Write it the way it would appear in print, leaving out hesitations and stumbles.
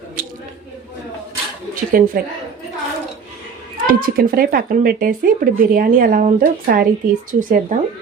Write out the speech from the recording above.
Chicken fry. ఈ chicken fry పక్కన పెట్టేసి ఇప్పుడు బిర్యానీ ఎలా ఉందో ఒకసారి తీసి చూసేద్దాం.